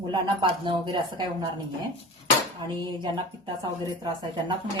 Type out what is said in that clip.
मुलांना बांधणं वगैरे असं काही होणार नाहीये आणि ज्यांना पित्ताचा वगैरे त्रास आहे त्यांना पण.